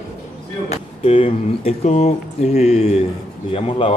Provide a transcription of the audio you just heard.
Esto, digamos, la